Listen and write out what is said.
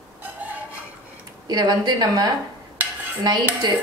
இதை வந்து நம்ம நைட்டு